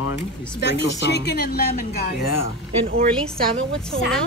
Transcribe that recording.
You That means chicken and lemon, guys. Yeah. And Orly salmon with tuna.